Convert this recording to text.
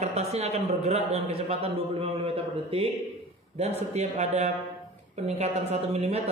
Kertasnya akan bergerak dengan kecepatan 25 mm per detik, dan setiap ada peningkatan 1 mm.